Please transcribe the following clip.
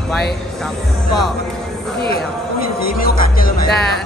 ไว้ครับ ก็พี่ครับ พี่สีมีโอกาสเจอไหม แต่